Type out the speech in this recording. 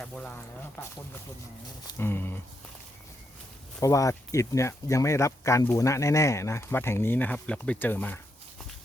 โบราณแล้วปะปนกับส่วนไม้ เพราะว่าอิฐเนี่ยยังไม่รับการบูรณะแน่ๆนะวัดแห่งนี้นะครับ เราก็ไปเจอมา